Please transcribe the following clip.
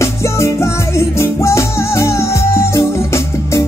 Your pride. Whoa.